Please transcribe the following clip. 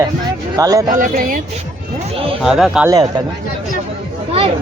કાલે હતા? હા, કાલે હતા.